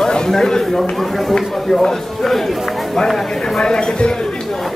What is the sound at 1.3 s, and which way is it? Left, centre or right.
Speech, centre.